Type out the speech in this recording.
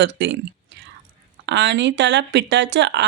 करते आणि त्याला पिठाच्या.